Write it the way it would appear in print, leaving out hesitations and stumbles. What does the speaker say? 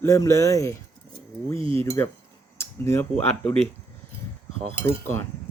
เริ่มเลย อุ้ย ดูแบบเนื้อปูอัดดูดิ ขอคลุกก่อน